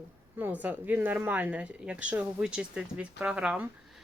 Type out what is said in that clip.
Ну, він нормально, якщо його вичистити від програм.